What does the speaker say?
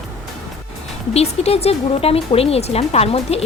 বিস্কিটের যে গুঁড়োটা আমি করে নিয়েছিলাম তার মধ্যে।